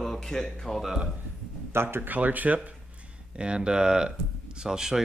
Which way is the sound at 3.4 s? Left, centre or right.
Right.